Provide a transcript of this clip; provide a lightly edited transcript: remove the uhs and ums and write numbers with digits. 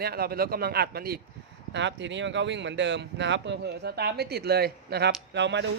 เนี้ยเราไปลดกำลังอัดมันอีกนะครับ ทีนี้มันก็วิ่งเหมือนเดิมนะครับเผลอๆสตาร์ทไม่ติดเลยนะครับ เรามาดู